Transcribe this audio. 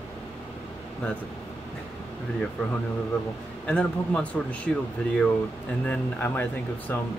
That's a video for a whole nother level. And then a Pokemon Sword and Shield video, and then I might think of some